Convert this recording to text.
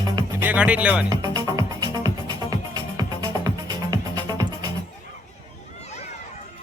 બે ગાડી જ લેવાની.